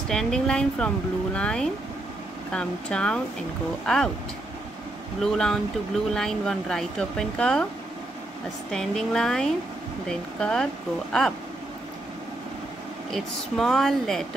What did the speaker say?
Standing line from blue line, come down and go out. Blue line to blue line, one right open curve, a standing line, then curve, go up. It's small letter.